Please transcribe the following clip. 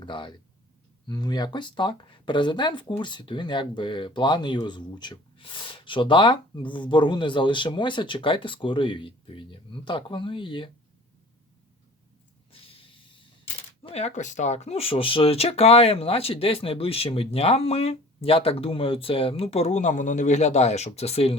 Далі. Ну, якось так. Президент в курсі, то він якби плани і озвучив. Що да, в боргу не залишимося, чекайте скорої відповіді. Ну, так воно і є. Ну, якось так. Ну що ж, чекаємо, значить, десь найближчими днями. Я так думаю, це, ну, по рунам воно не виглядає, щоб це сильно.